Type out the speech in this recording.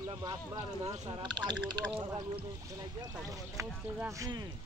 মাছ মারে না তারা পানিও।